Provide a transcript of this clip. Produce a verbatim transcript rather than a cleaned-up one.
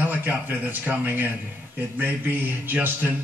Helicopter that's coming in. It may be Justin.